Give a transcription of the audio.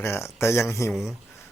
แต่ยังหิว